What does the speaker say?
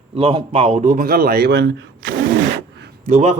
ลองเป่าดูมันก็ไหลมัน หรือว่า